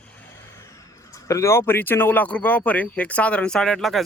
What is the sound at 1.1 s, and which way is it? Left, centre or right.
Speech, centre.